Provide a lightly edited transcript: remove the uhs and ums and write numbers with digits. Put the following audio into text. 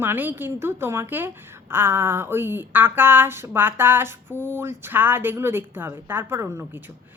মানেই কিন্তু তোমাকে ওই আকাশ বাতাস ফুল ছাদ এগুলো দেখতে হবে, তারপর অন্য কিছু।